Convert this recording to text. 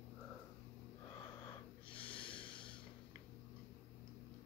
(no speech)